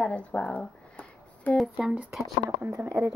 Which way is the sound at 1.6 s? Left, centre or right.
Centre.